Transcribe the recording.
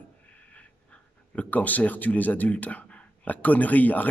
Le cancer tue les adultes. La connerie a